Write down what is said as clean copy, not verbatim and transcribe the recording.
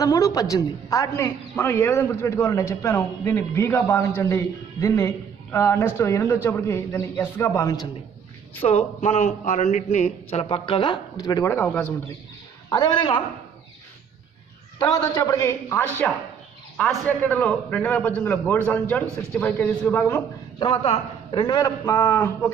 13, 18 వాటిని మనం ఏ విధంగా గుర్తుపెట్టుకోవాలని నేను చెప్పాను. దీన్ని బీగా భావించండి, దీన్ని నెక్స్ట్ 8 వచ్చేప్పటికి దీన్ని ఎస్గా భావించండి. సో మనం ఆ రెండింటిని చాలా పక్కాగా గుర్తుపెట్టుకోవడానికి అవకాశం ఉంటుంది. అదేవిధంగా తర్వాత వచ్చేప్పటికి ఆసియా క్రీడలో 2018లో గోల్డ్ సాధించాడు 65 kgs విభాగంలో. తర్వాత 2000.